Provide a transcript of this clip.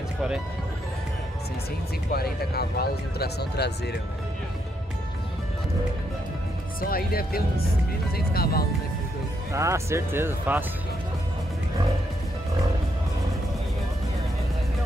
640. 640 cavalos no tração traseira, mano. Só aí deve ter uns 1.200 cavalos nesses dois. Ah, certeza, fácil.